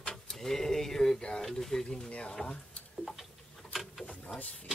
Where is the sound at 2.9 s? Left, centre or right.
Centre.